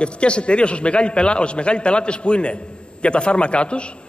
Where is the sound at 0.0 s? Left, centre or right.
Left.